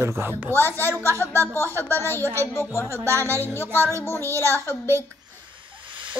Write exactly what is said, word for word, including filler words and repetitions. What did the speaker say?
وأسألك حبك وحب من يحبك وحب عمل يقربني إلى حبك.